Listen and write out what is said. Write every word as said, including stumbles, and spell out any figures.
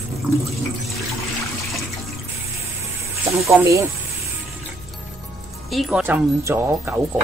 浸個面，呢個浸咗九個。